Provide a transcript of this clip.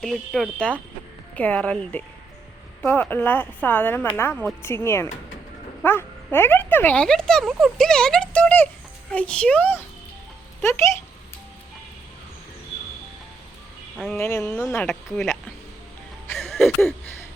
ഇട്ട് കൊടുത്താൽ കയറലുണ്ട്. ഇപ്പോൾ ഉള്ള സാധനം പറഞ്ഞാൽ മൊച്ചിങ്ങയാണ്. വാ, വേഗം എടുത്തോ, വേഗം എടുത്തോ, അമ്മ കുട്ടി വേഗം എടുത്തോട്. അയ്യോ, ഇതൊക്കെ അങ്ങനെയൊന്നും നടക്കൂല.